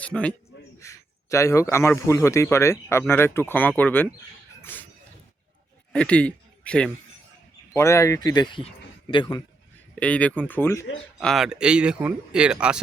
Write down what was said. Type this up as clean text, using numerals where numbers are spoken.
নয়। যাই হোক, আমার ভুল হতেই পারে, আপনারা একটু ক্ষমা করবেন। এটি ফ্লেম। পরের আইডিটি দেখি, দেখুন, এই দেখুন ফুল, আর এই দেখুন এর আশে।